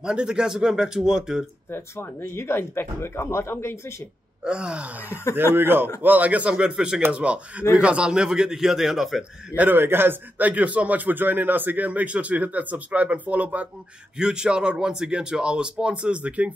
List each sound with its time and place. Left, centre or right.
0.0 s speech: centre
1.7 s speech: left
4.5 s speech: centre
5.3 s a man's voice: right; by 9.2 s centre
9.6 s a man's voice: right